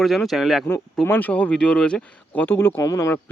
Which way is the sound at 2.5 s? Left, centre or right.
Left.